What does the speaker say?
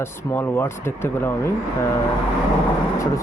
Small ওয়ার্ডস দেখতে পেলাম আমি, ছোট।